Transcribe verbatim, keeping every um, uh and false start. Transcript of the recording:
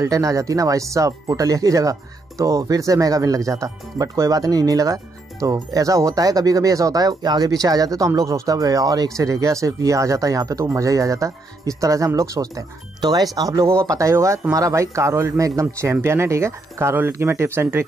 अल्टेन आ जाती ना भाई साहब पोटलिया की जगह, तो फिर से मेगा विन लग जाता, बट कोई बात नहीं, नहीं लगा। तो ऐसा होता है, कभी कभी ऐसा होता है, आगे पीछे आ जाते तो हम लोग सोचते हैं यार एक से रह गया, सिर्फ ये आ जाता यहाँ पे तो मज़ा ही आ जाता, इस तरह से हम लोग सोचते हैं। तो गाइस आप लोगों को पता ही होगा तुम्हारा भाई कार रोलेट में एकदम चैंपियन है, ठीक है। कार रोलेट की मैं tips and trick.